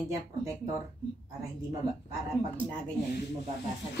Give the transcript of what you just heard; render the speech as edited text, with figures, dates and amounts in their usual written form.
Diyan, protector para pag naganyan hindi mababasag.